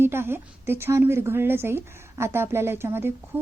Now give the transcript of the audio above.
मीठ आहे ते छान विरघळलं जाईल. आता आपल्याला याच्यामध्ये खूप